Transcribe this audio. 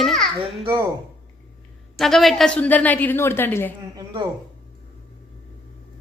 എന്തോ? നഖം വെട്ടാ സുന്ദരനായിട്ട് ഇരുന്ന് കൊടുത്താണ്ടില്ലേ? എന്തോ?